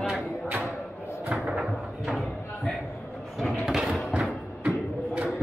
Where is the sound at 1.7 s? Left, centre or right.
Centre.